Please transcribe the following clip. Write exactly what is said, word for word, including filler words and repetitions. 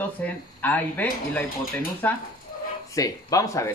En A y B y la hipotenusa C. Vamos a ver.